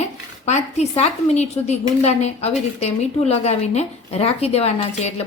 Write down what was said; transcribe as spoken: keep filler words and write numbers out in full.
પાંચથી સાત મિનિટ સુધી ગુંદાને આવી રીતે મીઠું લગાવીને રાખી દેવાના છે, એટલે.